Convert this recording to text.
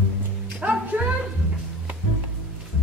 Action!